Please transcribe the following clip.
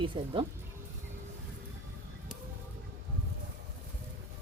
తీసేద్దాం.